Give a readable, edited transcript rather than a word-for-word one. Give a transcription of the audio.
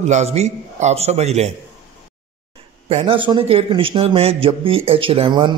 लाजमी आप समझ लें। Panasonic air conditioner में जब भी H11